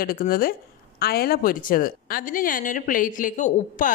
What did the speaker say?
എടുക്കുന്നത് അയല പൊരിച്ചത്. അതിന് ഞാനൊരു പ്ലേറ്റിലേക്ക് ഉപ്പ്